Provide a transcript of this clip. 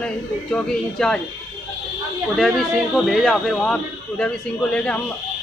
चौकी इंचार्ज उदयवीर सिंह को भेजा। फिर वहाँ उदयवीर सिंह को लेकर हम।